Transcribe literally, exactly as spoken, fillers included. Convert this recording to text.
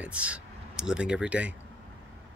It's living every day.